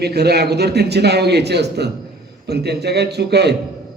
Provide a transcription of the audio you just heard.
मी खरं अगोदर त्यांची नावं घ्यायची असतात, पण त्यांच्या काही चुका आहेत.